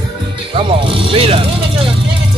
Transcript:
Come on, beat up.